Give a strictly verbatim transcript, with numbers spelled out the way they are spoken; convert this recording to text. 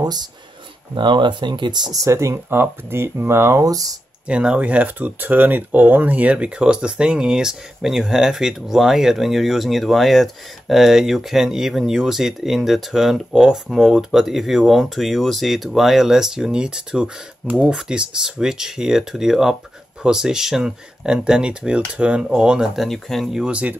Now I think it's setting up the mouse. And now we have to turn it on here, because the thing is, when you have it wired, when you're using it wired, uh, you can even use it in the turned off mode. But if you want to use it wireless, you need to move this switch here to the up position, and then it will turn on, and then you can use it.